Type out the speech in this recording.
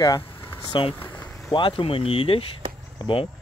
São 4 manilhas, tá bom?